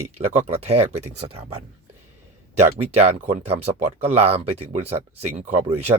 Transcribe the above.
แล้วก็กระแทกไปถึงสถาบัน จากวิจารณ์คนทำสปอตก็ลามไปถึงบริษัทสิงห์คอร์ปอเรชั่น